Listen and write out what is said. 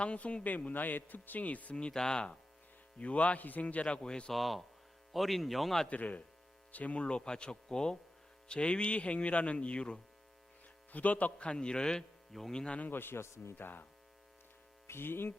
우상숭배 문화의 특징이 있습니다. 유아 희생제라고 해서 어린 영아들을 제물로 바쳤고 제위 행위라는 이유로 부도덕한 일을 용인하는 것이었습니다.